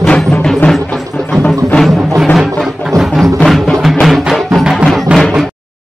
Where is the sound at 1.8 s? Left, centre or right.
Centre.